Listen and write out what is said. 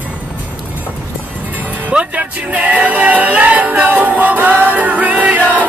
But don't you never let no woman rule your